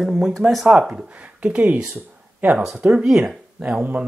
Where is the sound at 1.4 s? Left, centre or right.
Right.